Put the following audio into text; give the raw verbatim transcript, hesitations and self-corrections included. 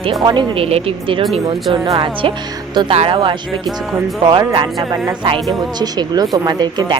অনেক রিলেটিভদেরও নিমন্ত্রণ আছে, তো তারাও আসবে কিছুক্ষণ পর। রান্না বান্না সাইডে হচ্ছে, সেগুলো তোমাদেরকে।